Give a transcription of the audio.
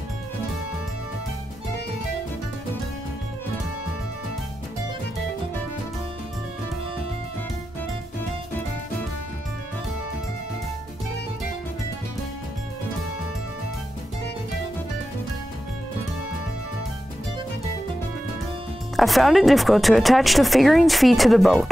I found it difficult to attach the figurine's feet to the boat.